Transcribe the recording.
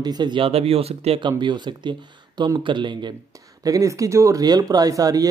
से ज़्यादा भी हो सकती है, कम भी हो सकती है, तो हम कर लेंगे। लेकिन इसकी जो रियल प्राइस आ रही है।